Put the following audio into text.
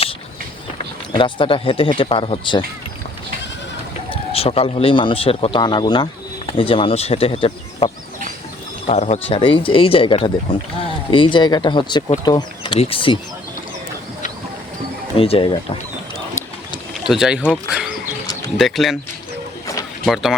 রাস্তাটা হেঁটে হেঁটে পার হচ্ছে। সকাল হলেই মানুষের কত আনাগোনা, এই যে মানুষ হেঁটে হেঁটে পার হচ্ছে। আর এই জায়গাটা দেখুন, এই জায়গাটা হচ্ছে কত রিক্সি এই জায়গাটা। তো যাই হোক, দেখলেন বর্তমান।